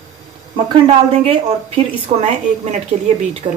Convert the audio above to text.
मक्खन डाल देंगे और फिर इसको मैं 1 मिनट के लिए बीट करूँ।